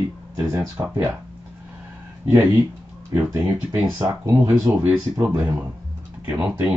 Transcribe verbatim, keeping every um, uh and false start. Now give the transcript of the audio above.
trezentos K P A. E aí eu tenho que pensar como resolver esse problema, porque eu não tenho.